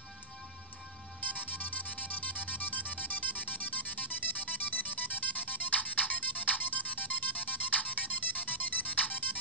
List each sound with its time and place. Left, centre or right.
1.2 s music: left